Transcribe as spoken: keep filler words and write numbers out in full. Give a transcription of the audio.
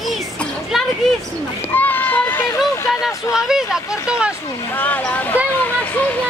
Larguísimas, larguísimas, porque nunca na súa vida cortou as uñas. Ten unhas uñas.